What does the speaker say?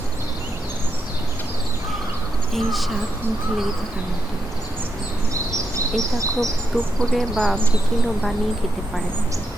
এই স্বাদ মুখে লেগে থাকার মতো। এটা খুব দুপুরে বা বিকেলেও বানিয়ে খেতে পারেন।